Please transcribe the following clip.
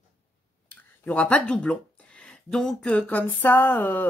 Il n'y aura pas de doublon. Donc, comme ça,